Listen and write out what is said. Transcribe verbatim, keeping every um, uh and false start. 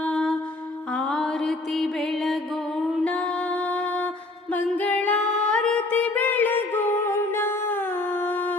ಆರತಿ ಬೆಳಗೋಣ, ಮಂಗಳಾರತಿ ಬೆಳಗೋಣ.